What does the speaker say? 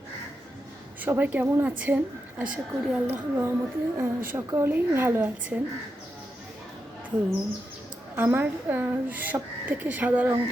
সবাই কেমন আছেন? আশা করি আল্লাহর রহমতে সকলেই ভালো আছেন। তো আমার সব থেকে সাদা রং।